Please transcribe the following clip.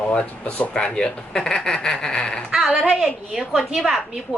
ราะว่าประสบการณ์เยอะ อ้าวแล้วถ้าอย่างนี้คนที่แบบมีผัว